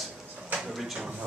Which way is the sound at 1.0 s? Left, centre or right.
Centre.